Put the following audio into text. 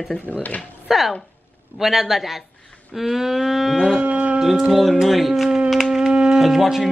Into the movie. So, buenas noches. Don't call it night. I was watching.